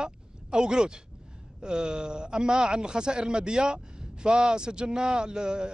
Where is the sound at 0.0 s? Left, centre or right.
Right.